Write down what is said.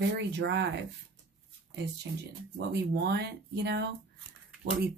Very drive is changing. What we want, you know, what we